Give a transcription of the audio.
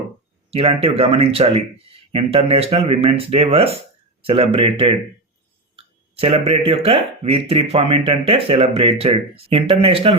ఇలాంటివి గమనించాలి. International Women's Day was celebrated. Celebrate యొక్క V3 form ఏంటంటే సెలబ్రేటెడ్. ఇంటర్నేషనల్.